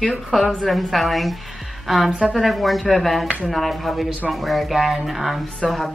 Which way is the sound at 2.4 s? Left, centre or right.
Centre.